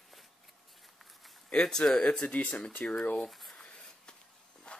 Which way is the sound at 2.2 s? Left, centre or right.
Left.